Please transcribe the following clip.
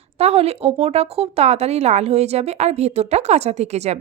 তাহলে ওপরটা খুব তাড়াতাড়ি লাল হয়ে যাবে আর ভেতরটা কাঁচা থেকে যাবে।